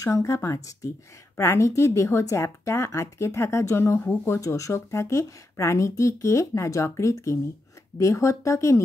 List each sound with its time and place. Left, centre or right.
0.0 s speech: left